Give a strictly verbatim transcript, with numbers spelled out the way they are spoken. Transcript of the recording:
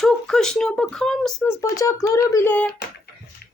Çok kaşınıyor. Bakar mısınız bacaklara bile?